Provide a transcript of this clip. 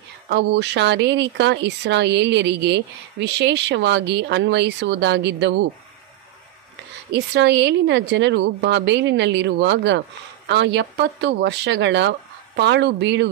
ಅವು ಶಾರೀರಿಕ ಇಸ್ರಾಯೇಲ್ಯರಿಗೆ ವಿಶೇಷವಾಗಿ ಅನ್ವಯಿಸುವುದಾಗಿದ್ದವು. ಇಸ್ರಾಯೇಲಿನ ಜನರು ಬಾಬೆಲಿನಲ್ಲಿರುವಾಗ ಆ 70 ವರ್ಷಗಳ ಪಾಳು.